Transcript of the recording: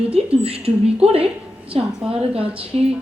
যদি দুষ্টুমি করে চাঁপার গাছে।